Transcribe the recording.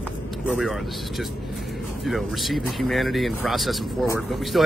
Where we are. This is just, you know, receive the humanity and process them forward. But we still